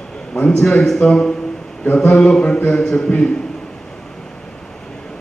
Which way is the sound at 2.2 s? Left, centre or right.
Left.